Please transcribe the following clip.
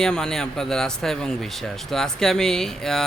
মানে আপনাদের আস্থা এবং বিশ্বাস। তো আজকে আমি